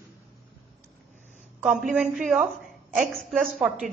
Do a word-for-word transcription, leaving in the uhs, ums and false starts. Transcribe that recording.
Complementary of x plus forty.